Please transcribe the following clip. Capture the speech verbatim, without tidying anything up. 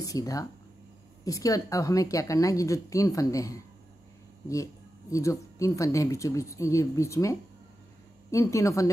सीधा। इसके बाद अब हमें क्या करना है, ये जो तीन फंदे हैं, ये ये जो तीन फंदे हैं बीचों बीच, ये बीच में, इन तीनों फंदे।